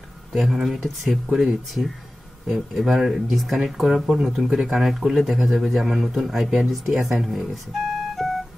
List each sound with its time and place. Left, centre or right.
0.3 s speech: centre
2.4 s speech: centre
6.9 s speech: centre
7.2 s speech: centre